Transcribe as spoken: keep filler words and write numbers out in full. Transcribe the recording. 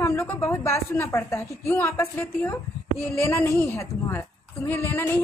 हम लोग को बहुत बात सुनना पड़ता है कि क्यों वापस लेती हो, ये लेना नहीं है तुम्हारा, तुम्हें लेना नहीं।